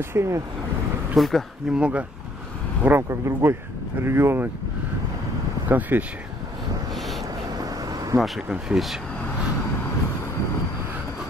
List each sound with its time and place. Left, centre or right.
0.1 s speech: right
1.1 s speech: centre
1.7 s speech: centre
2.8 s speech: right
3.1 s speech: right
5.7 s speech: right
7.6 s vehicle: right
8.5 s speech: centre